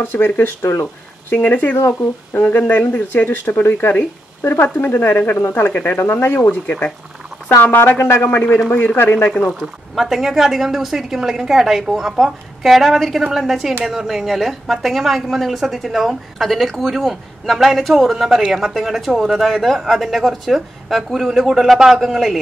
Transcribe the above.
കുറച്ച് പേർക്ക് ഇഷ്ടമുള്ളൂ. പക്ഷെ ഇങ്ങനെ ചെയ്ത് നോക്കൂ, നിങ്ങൾക്ക് എന്തായാലും തീർച്ചയായിട്ടും ഇഷ്ടപ്പെടും ഈ കറി. ഒരു 10 മിനിറ്റ് നേരം കിടന്ന് തിളക്കട്ടെ കേട്ടോ, നന്നായി യോജിക്കട്ടെ. സാമ്പാറൊക്കെ ഉണ്ടാക്കാൻ മടി വരുമ്പോൾ ഈ ഒരു കറി ഉണ്ടാക്കി നോക്കൂ. മത്തങ്ങയൊക്കെ അധികം ദിവസം ഇരിക്കുമ്പോഴേക്കും കേടായി പോകും. അപ്പോൾ കേടാവാതിരിക്കാൻ നമ്മൾ എന്താ ചെയ്യേണ്ടതെന്ന് പറഞ്ഞു കഴിഞ്ഞാൽ, മത്തങ്ങ വാങ്ങിക്കുമ്പോൾ നിങ്ങൾ ശ്രദ്ധിച്ചിട്ടുണ്ടാവും അതിന്റെ കുരുവും, നമ്മളതിനെ ചോറെന്നാ പറയുക, മത്തങ്ങയുടെ ചോറ്, അതായത് അതിന്റെ കുറച്ച് കുരുവിന്റെ കൂടെയുള്ള ഭാഗങ്ങളില്ലേ,